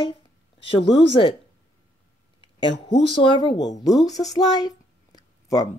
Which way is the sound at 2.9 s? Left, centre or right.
Left.